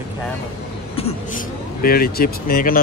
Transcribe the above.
කෑම. බේරි චිප්ස් මේක නම්.